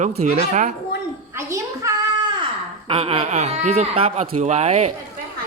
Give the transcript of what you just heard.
น้องถือนะคะ คุณอ่ะยิ้มค่ะ พี่ตุ๊กตับเอาถือไว้ ไปหา